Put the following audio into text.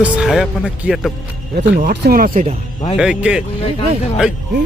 ছায়াপানা কি একটা। এটা তো নড়ছে মনে হচ্ছে এটা। এই কে? এই।